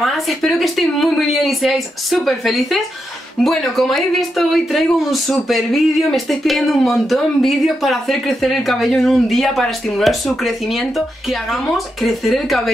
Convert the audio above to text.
Más, espero que estéis muy muy bien y seáis súper felices. Bueno, como habéis visto, hoy traigo un super vídeo. Me estáis pidiendo un montón vídeos para hacer crecer el cabello en un día, para estimular su crecimiento, que hagamos crecer el cabello.